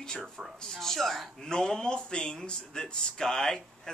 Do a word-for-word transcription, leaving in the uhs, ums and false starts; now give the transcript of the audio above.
Feature for us. Sure. No, it's not. Normal things that Sky has.